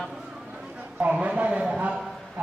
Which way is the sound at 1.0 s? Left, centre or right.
Right.